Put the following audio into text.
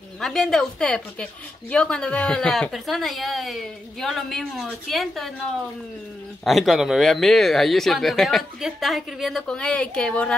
Más bien de ustedes, porque yo cuando veo a la persona, ya yo lo mismo siento, no. Ay, cuando me ve a mí, allí siente. Cuando veo que estás escribiendo con ella y que borras.